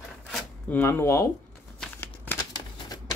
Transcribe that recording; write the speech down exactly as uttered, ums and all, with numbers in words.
Um manual.